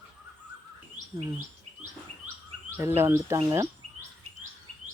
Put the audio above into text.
வெளில வந்துட்டாங்க.